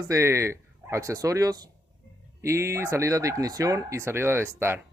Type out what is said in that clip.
De accesorios y salida de ignición y salida de start.